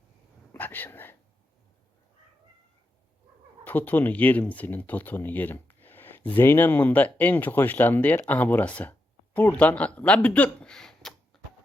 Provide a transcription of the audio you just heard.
Bak şimdi. Totonu yerim senin, totonu yerim. Zeynep'in da en çok hoşlandığı yer aha burası. Buradan lan bir dur.